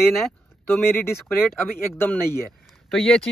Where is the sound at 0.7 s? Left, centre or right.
Left.